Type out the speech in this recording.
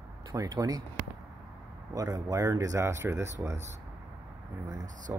2020. What a wiring disaster this was. Anyway, so.